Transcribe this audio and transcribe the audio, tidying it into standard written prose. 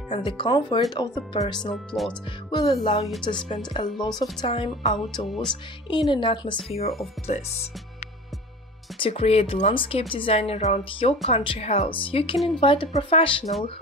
And the comfort of the personal plot will allow you to spend a lot of time outdoors in an atmosphere of bliss. To create the landscape design around your country house, you can invite a professional.